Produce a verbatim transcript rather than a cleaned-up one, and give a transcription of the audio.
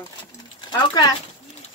Okay.